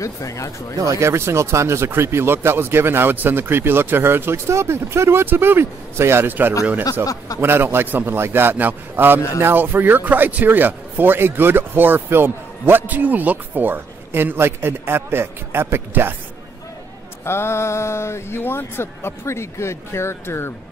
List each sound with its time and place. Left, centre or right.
0.0 s speech: left
0.7 s a man's voice: right
17.2 s speech: left